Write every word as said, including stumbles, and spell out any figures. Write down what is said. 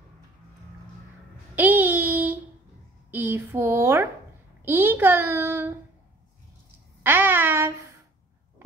E. E for eagle. F.